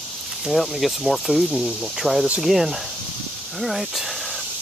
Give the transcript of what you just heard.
Well, let me get some more food and we'll try this again. All right.